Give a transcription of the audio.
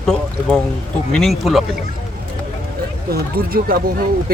এবং খুব meaningful occasion. দুর্যোগ আবহ।